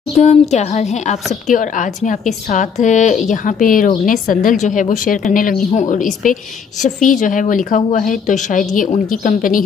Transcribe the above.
क्या हाल है आप सबके। और आज मैं आपके साथ यहाँ पे रोगन संदल जो है वो शेयर करने लगी हूँ और इस पे शफ़ी जो है वो लिखा हुआ है, तो शायद ये उनकी कंपनी।